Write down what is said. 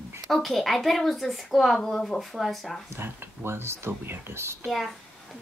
Okay, I bet it was the squabble over floor sauce. That was the weirdest. Yeah.